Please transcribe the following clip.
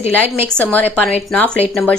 Delight make summer એપાર્ટમેન્ટના flat number.